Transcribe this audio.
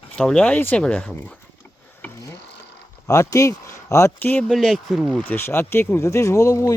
Вставляється, бляха? А ти, блядь, крутиш, а ти крутиш, ти ж головою.